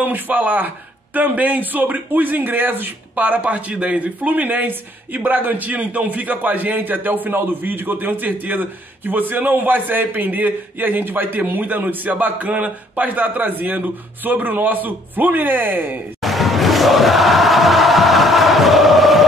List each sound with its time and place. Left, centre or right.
0.0 s speech: right
16.2 s music: centre